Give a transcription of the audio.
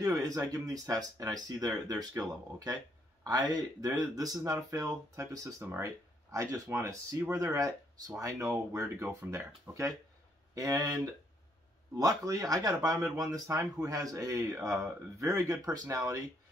Do is I give them these tests and I see their skill level, okay? This is not a fail type of system, all right? I just want to see where they're at so I know where to go from there, okay? And luckily, I got a Biomed 1 this time who has a very good personality.